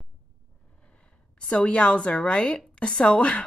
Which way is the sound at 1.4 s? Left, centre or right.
Left.